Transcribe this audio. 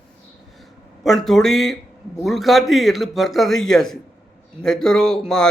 પણ થોડી ભૂલ ખાધી એટલે ફરતા થઈ ગયા છે, નહીંતર.